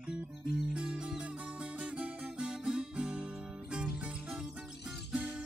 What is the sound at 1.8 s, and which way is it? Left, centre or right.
Guitar, centre.